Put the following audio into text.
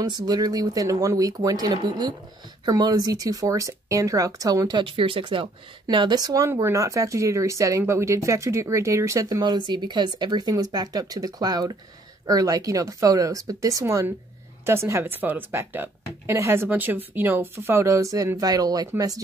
Literally within 1 week went in a boot loop, her Moto Z2 Force and her Alcatel One Touch Fierce XL. Now this one, we're not factory data resetting, but we did factory data reset the Moto Z because everything was backed up to the cloud, or like, you know, the photos, but this one doesn't have its photos backed up, and it has a bunch of, you know, photos and vital like messages.